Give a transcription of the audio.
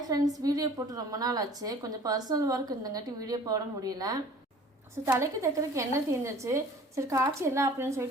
Friends, video போட்டு ரொம்ப நாள் ஆச்சு. கொஞ்சம் பர்சனல் ஒர்க் இருந்தங்காட்டி வீடியோ போட முடியல. ஸோ தலைக்கு தைக்கிறதுக்கு எண்ணெய் தீர்ந்துருச்சு. சரி காய்ச்சிடலாம் அப்படின்னு சொல்லிட்டு.